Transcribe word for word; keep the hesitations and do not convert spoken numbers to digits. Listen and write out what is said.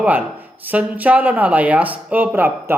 अहवाल संचालनालयास अप्राप्त.